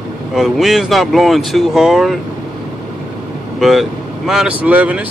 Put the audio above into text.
The wind's not blowing too hard, but minus 11, it's